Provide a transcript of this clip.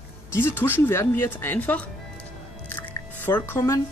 Diese Tuschen werden wir jetzt einfach vollkommen